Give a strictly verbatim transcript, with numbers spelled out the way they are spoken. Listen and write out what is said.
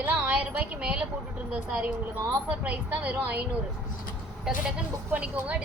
இதெல்லாம் ஆயிரம் ரூபாய்க்கு மேலே போட்டுட்டு இருந்த சாரி உங்களுக்கு ஆஃபர் ப்ரைஸ் தான் வெறும் ஐநூறு. டக்கு டக்குன்னு புக் பண்ணிக்கோங்க.